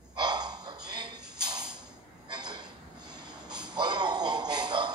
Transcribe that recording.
Tá? Aqui, entrei. Olha o meu corpo como tá.